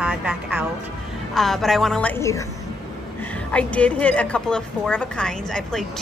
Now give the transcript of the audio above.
Back out. But I want to let you, I did hit a couple of four of a kinds. I played